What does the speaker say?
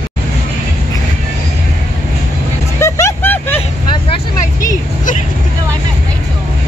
I'm brushing my teeth. No, I met Rachel.